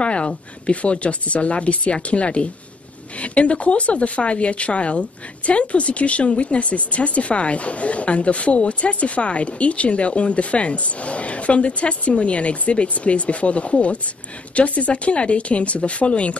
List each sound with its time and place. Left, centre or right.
0.0 s speech: left